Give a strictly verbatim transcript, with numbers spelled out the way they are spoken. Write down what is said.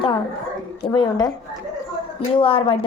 ആ, ഇവിടെയുണ്ട്. You are my.